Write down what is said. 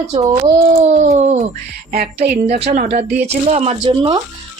ও একটা induction order দিয়েছিল আমার জন্য।